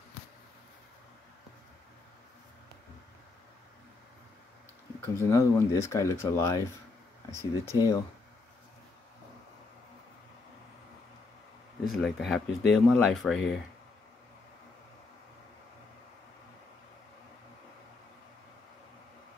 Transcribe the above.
Here comes another one. This guy looks alive. I see the tail. This is like the happiest day of my life right here.